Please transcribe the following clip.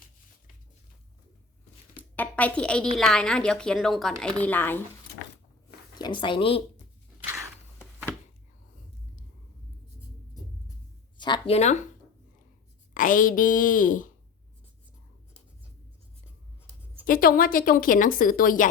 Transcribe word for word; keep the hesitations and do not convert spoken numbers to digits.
Add ไปที่ ไอ ดี Line นะ เดี๋ยวเขียนลงก่อน ไอ ดี Line เขียนใส่นี่ ชัดอยู่เนาะ ไอ ดี เจ๊จงว่าเจ๊จงเขียนหนังสือตัวใหญ่